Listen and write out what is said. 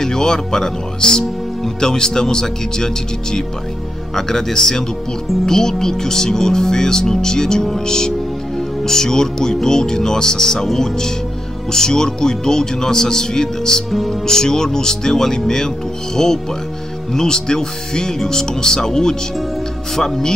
Melhor para nós. Então estamos aqui diante de Ti, Pai, agradecendo por tudo que o Senhor fez no dia de hoje. O Senhor cuidou de nossa saúde, o Senhor cuidou de nossas vidas, o Senhor nos deu alimento, roupa, nos deu filhos com saúde, família.